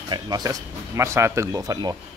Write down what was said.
Đấy, nó sẽ massage từng bộ phận một.